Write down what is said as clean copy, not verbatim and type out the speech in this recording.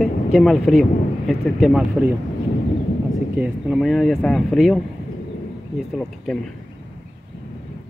Quema el frío, este quema el frío. Así que en la mañana ya está frío y esto es lo que quema.